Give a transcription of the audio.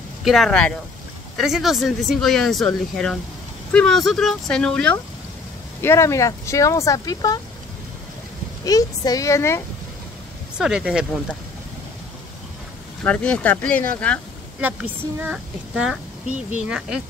Que era raro. 365 días de sol, dijeron. Fuimos nosotros, se nubló. Y ahora mira, llegamos a Pipa y se viene soretes de punta. Martín está pleno acá. La piscina está divina.